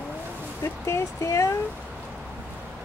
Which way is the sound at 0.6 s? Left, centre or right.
Left.